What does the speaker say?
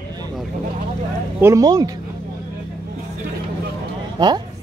بارك الله. وال mangue؟ ها؟